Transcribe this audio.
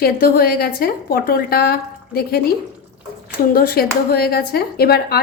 সেদ্ধ হয়ে গেছে। পটলটা দেখে নিই, সুন্দর সেদ্ধ হয়ে গেছে। এবার।